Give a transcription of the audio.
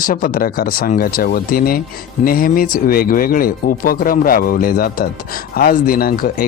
पत्रकार संघाच्या वतीने नेहमीच वेगवेगळे उपक्रम राबवले जातात. आज दिनांक.